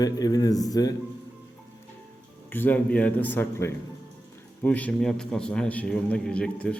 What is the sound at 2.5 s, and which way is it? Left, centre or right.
A man's voice, centre.